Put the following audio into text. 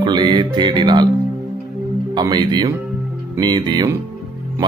தேடினால் அமைதியும் நீதியும்.